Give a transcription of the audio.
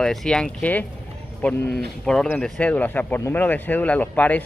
Decían que por orden de cédula, o sea, por número de cédula los pares.